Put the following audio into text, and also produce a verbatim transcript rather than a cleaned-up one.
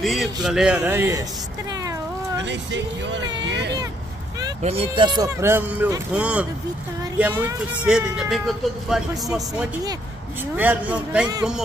Bico, galera, aí. Eu nem sei que hora que é. Pra mim tá soprando meu fundo. E é muito cedo, ainda bem que eu tô debaixo de uma ponte. Espero não estar incomodando.